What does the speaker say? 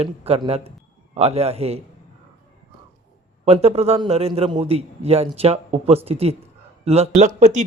करण्यात आले आहे. पंतप्रधान नरेंद्र मोदी यांच्या उपस्थितीत लखपती.